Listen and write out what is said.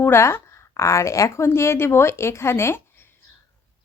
গুঁড়া। আর এখন দিয়ে দিব এখানে।